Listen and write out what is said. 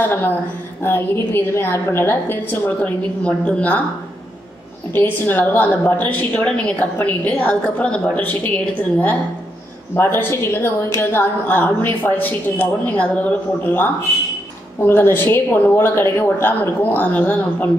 நம்ம இனிப்பு எதுவுமே ஆட் பண்ணலை, பேரிச்சம்பழத்தோட இனிப்பு மட்டும்தான். டேஸ்ட்டு நல்லாயிருக்கும். அந்த பட்டர் ஷீட்டோடு நீங்கள் கட் பண்ணிவிட்டு அதுக்கப்புறம் அந்த பட்டர் ஷீட்டை எடுத்துருங்க. பட்டர் ஷீட் இல்லைன்னா உங்கள் வீட்டில் வந்து aluminium foil sheet இருந்தால் கூட நீங்கள் அதில் கூட போட்டுடலாம். உங்களுக்கு அந்த ஷேப் ஒன்று போல் கிடைக்கும், ஒட்டாமல் இருக்கும். அதனால தான் நம்ம பண்ணுறோம்.